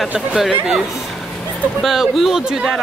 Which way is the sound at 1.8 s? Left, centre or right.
Centre.